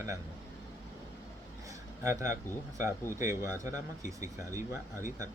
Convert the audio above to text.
Athāgū sahabhū devā jalamaggisikhāriva, ariṭṭhakā